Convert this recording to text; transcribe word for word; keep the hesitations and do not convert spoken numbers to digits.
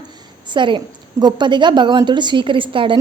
సరే గొప్పదిగా భగవంతుడు స్వీకరిస్తాడని.